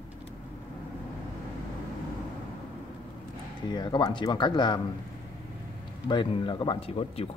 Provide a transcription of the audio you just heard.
Thì các bạn chỉ bằng cách là bền là các bạn chỉ có chịu.